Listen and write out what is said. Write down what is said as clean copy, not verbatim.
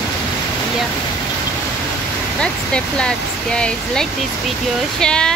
Yeah, that's the floods, guys. Like this video, share.